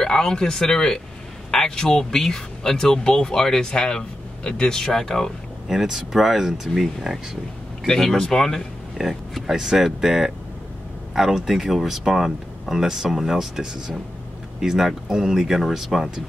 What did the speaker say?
I don't consider it actual beef until both artists have a diss track out. And it's surprising to me, actually. That he responded? Yeah. I said that I don't think he'll respond unless someone else disses him. He's not only gonna respond to